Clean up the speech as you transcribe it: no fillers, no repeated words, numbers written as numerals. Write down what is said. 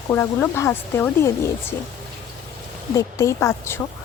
পকোড়াগুলো ভাজতেও দিয়ে দিয়েছি, দেখতেই পাচ্ছ।